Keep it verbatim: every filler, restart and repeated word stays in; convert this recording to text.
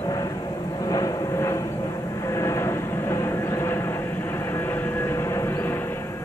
(no speech)